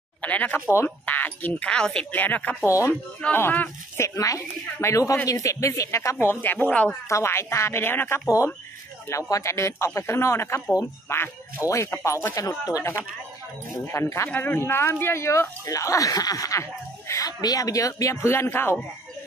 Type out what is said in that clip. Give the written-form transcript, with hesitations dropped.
อะไรนะครับผม ตากินข้าวเสร็จแล้วนะครับผม ร้อนมาก เสร็จไหมไม่รู้เขากินเสร็จไม่เสร็จนะครับผม แต่พวกเราถวายตาไปแล้วนะครับผม เราก็จะเดินออกไปข้างนอกนะครับผมมาโอ้ยกระเป๋าก็จะหลุดตูดนะครับ ดูกันครับ อย่าหลุดน้ำเบี้ยเยอะ แล้ว เบี้ยเยอะเบี้ยเพื่อนเข้า